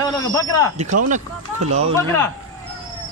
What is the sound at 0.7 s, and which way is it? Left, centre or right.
Speech, right.